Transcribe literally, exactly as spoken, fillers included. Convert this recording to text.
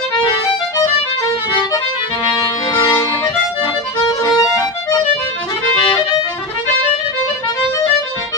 (no speech)